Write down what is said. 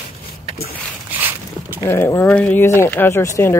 All right, we're using Azure Standard.